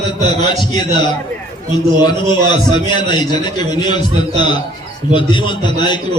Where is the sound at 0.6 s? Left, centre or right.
Centre.